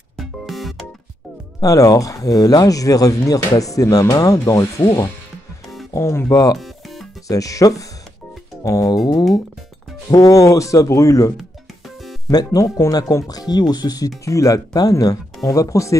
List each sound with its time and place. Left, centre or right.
0.2 s music: centre
1.6 s speech: left
6.6 s music: centre
7.2 s speech: left
12.4 s speech: left
13.3 s speech: left